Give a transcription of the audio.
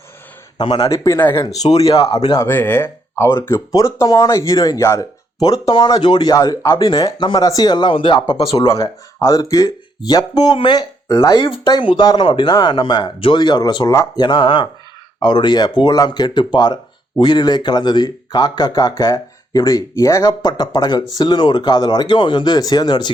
நம்ம நடிப்பு நாயகன் சூர்யா அப்படின்னாவே அவருக்கு பொருத்தமான ஹீரோயின் யார், பொருத்தமான ஜோடி யார் அப்படின்னு நம்ம ரசிகர்கள்லாம் வந்து அப்பப்போ சொல்லுவாங்க. அதற்கு எப்பவுமே லைஃப் டைம் உதாரணம் அப்படின்னா நம்ம ஜோதிகா அவர்களை சொல்லலாம். ஏன்னா அவருடைய பூவெல்லாம் கேட்டுப்பார், உயிரிலே கலந்தது, காக்க காக்க, இப்படி ஏகப்பட்ட படங்கள், சில்லுன்னு ஒரு காதல் வரைக்கும் அவங்க வந்து சேர்ந்து நடிச்சு.